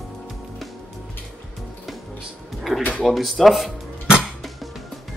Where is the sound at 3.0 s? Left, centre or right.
Centre.